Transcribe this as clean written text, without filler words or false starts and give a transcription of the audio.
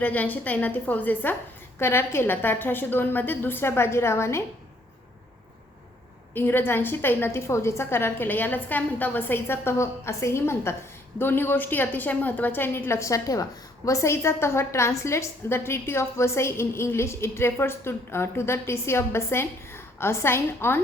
इंग्रजांशी तैनाती फौजेचा करार केला? तर 1802मध्ये दुसऱ्या बाजीरावाने इंग्रजांशी तैनाती फौजेचा करार केला. यालाच काय म्हणतात? वसईचा तह असेही म्हणतात. दोन्ही गोष्टी अतिशय महत्त्वाच्या आहे, नीट लक्षात ठेवा. वसईचा तह translates the Treaty of Vasai in English. It refers to the Treaty of Bassein signed on.